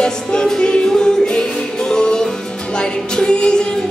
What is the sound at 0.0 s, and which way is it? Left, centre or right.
Music, centre.